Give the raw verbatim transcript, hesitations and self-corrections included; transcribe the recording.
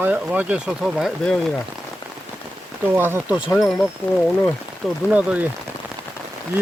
와, 와 계셔서 마- 매형이랑 또 와서 또 저녁 먹고 오늘 또 누나들이.